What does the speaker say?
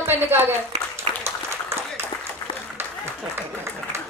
பெண்ணுக்காக.